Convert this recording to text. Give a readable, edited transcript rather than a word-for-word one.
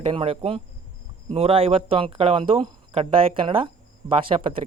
ಏನು ಮಾಡಬೇಕು? 150 ಅಂಕಗಳ ಒಂದು ಕಡ್ಡಾಯ ಕನ್ನಡ ಭಾಷಾ ಪತ್ರಿಕೆ.